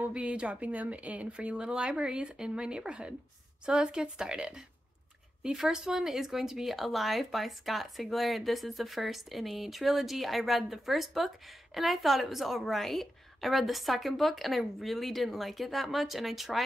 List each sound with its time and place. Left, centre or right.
0.1 s a woman's voice: right; by 16.6 s centre